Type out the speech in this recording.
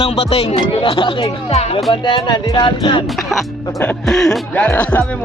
Ng bating. Nabantayan na, di naalisan. Yari na sabi mo.